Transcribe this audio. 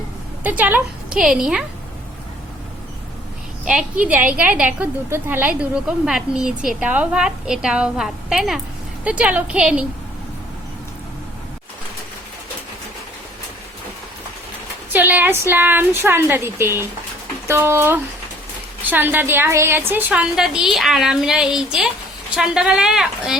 তো চলো খেয়ে নি। হ্যাঁ, একই জায়গায় দেখো দুটো থালায় দুরকম ভাত নিয়েছি, এটাও ভাত এটাও ভাত, তাই না? তো চলো খেয়ে নি। চলে আসলাম সন্ধ্যা দিতে। তো সন্ধ্যা দেওয়া হয়ে গেছে, সন্ধ্যা দিই। আর আমরা এই যে সন্ধ্যাবেলায়।